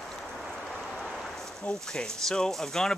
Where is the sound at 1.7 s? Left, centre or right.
Centre.